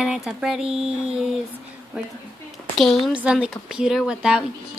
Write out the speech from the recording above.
Nights at Freddy's or games on the computer without.